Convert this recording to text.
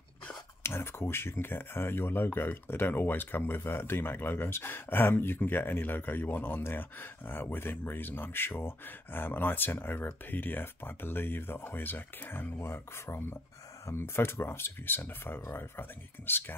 And of course, you can get your logo. They don't always come with DMAC logos. You can get any logo you want on there within reason, I'm sure. And I sent over a PDF, but I believe that Hoyser can work from photographs. If you send a photo over, I think you can scan.